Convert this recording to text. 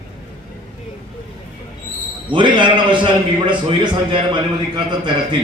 ഒരു കാരണവശാലും ഇവിടെ സ്വൈരസഞ്ചാരം അനുവദിക്കാത്ത തരത്തിൽ.